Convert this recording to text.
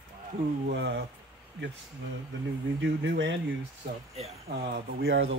Who gets the new. We do new and used. So, yeah. But we are the